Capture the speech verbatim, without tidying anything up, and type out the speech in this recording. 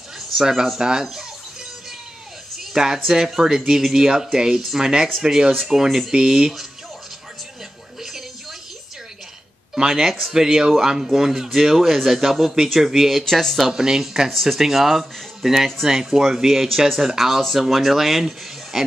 Sorry about that. That's it for the D V D update. My next video is going to be... We can enjoy Easter again. My next video I'm going to do is a double feature V H S opening consisting of the nineteen ninety-four V H S of Alice in Wonderland and